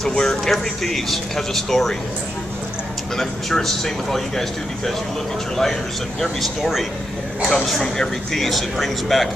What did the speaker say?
To where every piece has a story. And I'm sure it's the same with all you guys too, because you look at your lighters and every story comes from every piece. It brings back